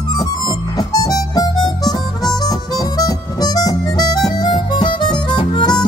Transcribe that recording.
(no speech)